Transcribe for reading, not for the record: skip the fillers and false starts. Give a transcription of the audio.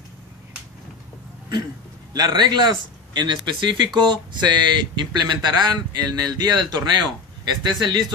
Las reglas en específico se implementarán en el día del torneo. Estén listos.